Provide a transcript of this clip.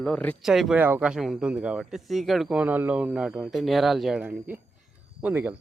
Rich అయిపోయే అవకాశం ఉంటుంది కాబట్టి చీకటి కోణాల్లో ఉన్నటువంటి నేరాలు చేయడానికి ముందుకెళ్తారు.